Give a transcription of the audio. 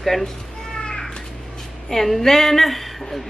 Good. And then